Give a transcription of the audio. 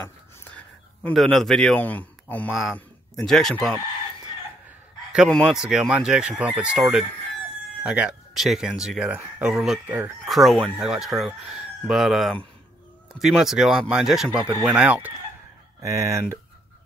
I'm gonna do another video on my injection pump. A couple months ago, my injection pump had started. I got chickens, you gotta overlook their crowing. They like to crow. But a few months ago, my injection pump had went out, and